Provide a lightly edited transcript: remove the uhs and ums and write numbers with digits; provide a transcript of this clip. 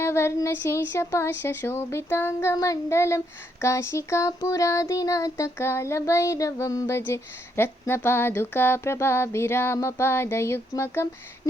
वर्णशेषपाशशोभिताङ्गमण्डलं काशिकापुराधिनाथ कालभैरवं भजे. रत्नपादुका प्रभाभिरामपादयुग्मकं.